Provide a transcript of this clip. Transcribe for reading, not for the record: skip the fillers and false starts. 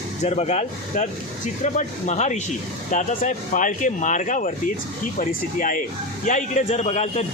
जर बघाल तर चित्रपट महर्षी दादासाहेब फाळके मार्गावरतीच ही परिस्थिती आहे. या इकडे जर बघाल तर.